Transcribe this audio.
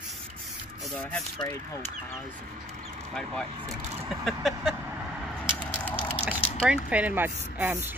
Although I have sprayed whole cars and motorbikes and I spray painted my.